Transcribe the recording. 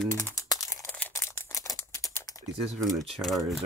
These are from the Charizard.